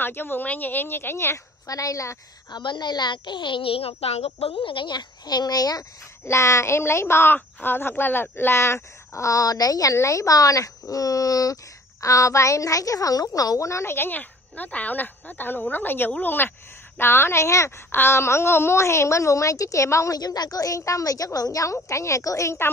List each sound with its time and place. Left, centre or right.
0.0 s speech: left
1.7 s speech: left
2.5 s a woman's voice: left
4.8 s speech: left
6.2 s speech: left
13.9 s speech: left
20.2 s a woman's voice: left